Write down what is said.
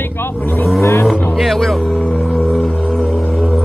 Take off when you go fast. Yeah, it will.